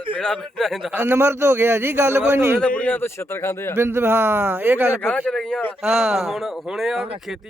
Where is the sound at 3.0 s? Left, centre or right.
Left.